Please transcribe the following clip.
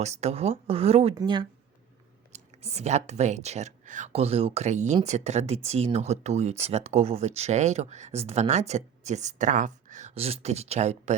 6 грудня. Святвечір, коли українці традиційно готують святкову вечерю з 12 страв, зустрічають.